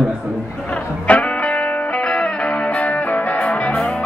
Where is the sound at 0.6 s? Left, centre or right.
Left.